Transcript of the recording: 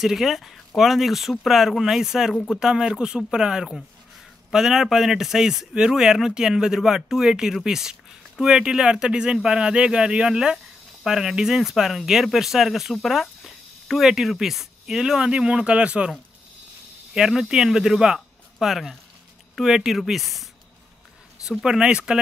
இருக்கு. குழந்தைக்கு சூப்பராக இருக்கும், நைஸாக இருக்கும், குத்தாமல் இருக்கும், சூப்பராக இருக்கும். 16 18 சைஸ், வெறும் 280 ரூபா, 280 ருபீஸ். 280யில் அடுத்த டிசைன் பாருங்கள். அதே ரியானில் பாருங்கள், டிசைன்ஸ் பாருங்கள். கேர் பெருசாக இருக்க, சூப்பராக, 280 ருபீஸ். இதிலும் வந்து மூணு கலர்ஸ் வரும். 280 ரூபா பாருங்கள், 280 rupees. Super nice colour.